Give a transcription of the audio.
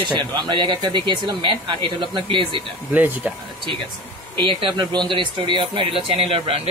Shadow আমরা এক একটা দেখিয়েছিলাম ম্যাট, আর এটা হলো আপনার গ্লেজ, এটা গ্লেজটা। ঠিক আছে। এই একটা আপনার ব্রোঞ্জার স্টোরি আপনার, এটা হলো চ্যানেলার ব্র্যান্ডের।